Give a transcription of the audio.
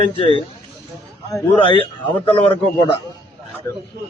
నుంచి ఊరు అవతల వరకు కూడా.